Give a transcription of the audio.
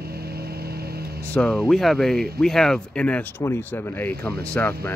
So we have NS27A coming southbound.